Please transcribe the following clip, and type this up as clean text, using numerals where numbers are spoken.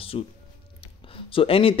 So anything.